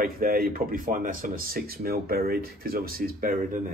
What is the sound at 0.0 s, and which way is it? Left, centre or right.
Speech, right.